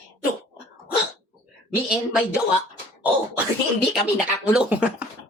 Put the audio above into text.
So, me and my jowa, oh, hindi kami nakakulong.